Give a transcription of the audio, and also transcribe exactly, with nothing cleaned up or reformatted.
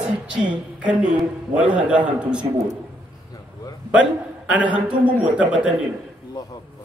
Ci kane wal hanga hantum sibo bal ana hantum bun mo tabbatan ne.